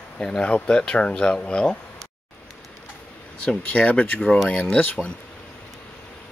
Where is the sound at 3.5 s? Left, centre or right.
Left.